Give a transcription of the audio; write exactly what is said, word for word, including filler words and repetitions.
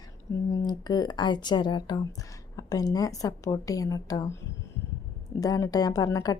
നിങ്ങൾക്ക് അയച്ചു തരാം കേട്ടോ. അപ്പം എന്നെ സപ്പോർട്ട് ചെയ്യണം കേട്ടോ. ഇതാണ് കേട്ടോ ഞാൻ പറഞ്ഞ.